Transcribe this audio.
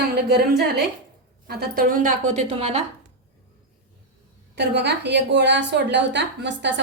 चांगलं गरम झालंय, आता तळून दाखवते तुम्हाला. तर बघा, एक गोळा सोडला होता, मस्त असा.